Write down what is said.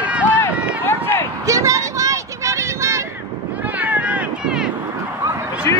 Get ready, Eli. Get ready, Eli.